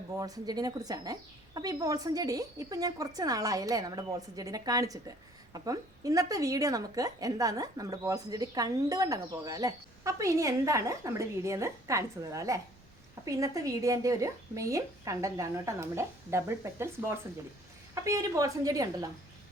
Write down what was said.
Balsam ചെടീനെ കുറിച്ചാണ്. അപ്പോൾ ഈ ബോൾസം ചെടി ഇപ്പം ഞാൻ കുറച്ച് നാളായല്ലേ നമ്മുടെ ബോൾസം ചെടീനെ കാണിച്ചിട്ട്. അപ്പം ഇന്നത്തെ വീഡിയോ നമുക്ക് എന്താണ് നമ്മുടെ ബോൾസം ചെടി കണ്ടുകൊണ്ടങ്ങ് പോകാം അല്ലേ. അപ്പോൾ ഇനി എന്താണ് നമ്മുടെ വീഡിയോ എന്ന് കാണിച്ചു തരാം അല്ലേ. അപ്പോൾ ഇന്നത്തെ വീഡിയോന്റെ ഒരു മെയിൻ കണ്ടന്റാണ് കേട്ടോ നമ്മുടെ double petals balsam ചെടി. അപ്പോൾ ഈ ഒരു ബോൾസം ചെടി ഉണ്ടല്ലോ,